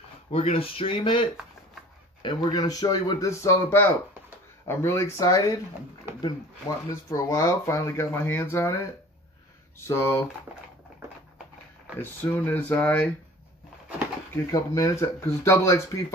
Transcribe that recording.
We're going to stream it, and we're going to show you what this is all about. I'm really excited. I've been wanting this for a while. Finally got my hands on it. So, as soon as I get a couple minutes, because double XP.